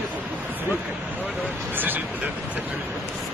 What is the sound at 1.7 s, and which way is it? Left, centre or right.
Speech, right.